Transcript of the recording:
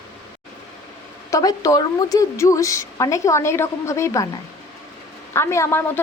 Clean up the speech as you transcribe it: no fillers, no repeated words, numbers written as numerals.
তবে তরমুজের জুস অনেকে অনেক রকমভাবেই বানায়। আমি আমার মতন।